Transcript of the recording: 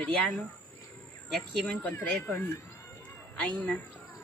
Siberiano. Y aquí me encontré con Aina.